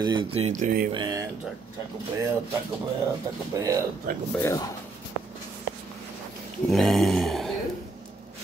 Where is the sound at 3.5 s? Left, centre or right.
Centre.